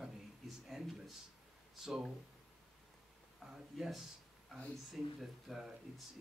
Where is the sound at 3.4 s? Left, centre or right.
Centre.